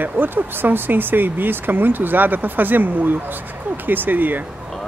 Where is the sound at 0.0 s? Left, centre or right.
Right.